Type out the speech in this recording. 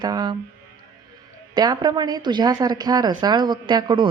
त्याप्रमाणे तुझ्यासारख्या रसाळ वक्त्याकडून.